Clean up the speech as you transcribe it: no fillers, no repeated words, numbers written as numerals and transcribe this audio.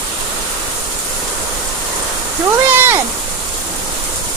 Julian!